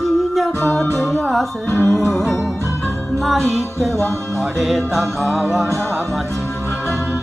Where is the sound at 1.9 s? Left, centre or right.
Centre.